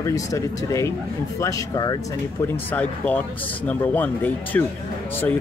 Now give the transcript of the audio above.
You studied today in flashcards and you put inside box number 1, day 2. So you